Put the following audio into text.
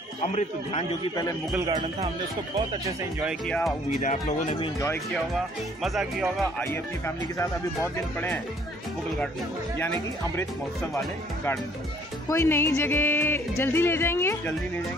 अमृत उद्यान जो कि पहले मुगल गार्डन था, हमने उसको बहुत अच्छे से एंजॉय किया। उम्मीद है आप लोगों ने भी एंजॉय किया होगा, मज़ा किया होगा। आइए अपनी फैमिली के साथ, अभी बहुत दिन पड़े हैं मुगल गार्डन यानी कि अमृत महोत्सव वाले गार्डन पर। कोई नई जगह जल्दी ले जाएंगे, जल्दी ले जाएंगे।